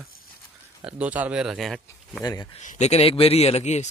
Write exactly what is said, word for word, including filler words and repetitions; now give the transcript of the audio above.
दो चार बेर रखे हैं, मजा नहीं आया। लेकिन एक बेरी है लगी है।